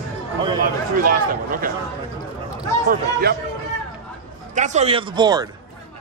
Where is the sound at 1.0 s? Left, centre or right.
Right.